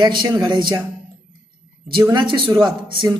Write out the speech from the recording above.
Reaction घडायच्या. जीवनाची सुरुवात.